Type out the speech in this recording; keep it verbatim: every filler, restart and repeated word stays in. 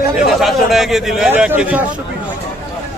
এই যে সাতশো টাকা কেজি, লয়ে যাও এক কেজি।